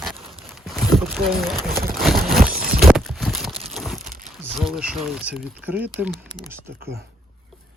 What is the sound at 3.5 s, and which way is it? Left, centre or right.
Crumpling, centre.